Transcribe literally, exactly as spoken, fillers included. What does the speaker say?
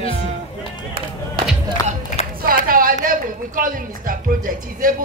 So at our level, we call him Mister Project. He's able.